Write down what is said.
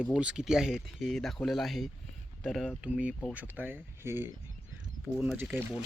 Balls किती आहेत हे दाखवलेलं आहे. तर तुम्ही पाहू शकताय, हे पूर्ण जे काही बोल्स.